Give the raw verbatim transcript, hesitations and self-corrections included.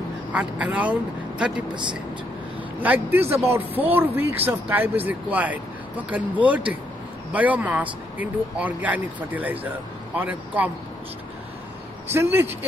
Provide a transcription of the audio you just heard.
At around thirty percent. Like this, about four weeks of time is required for converting biomass into organic fertilizer or a compost. Silrich.